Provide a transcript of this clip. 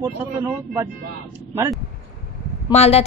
প্রশাসন হোক বা মানে। মালদা।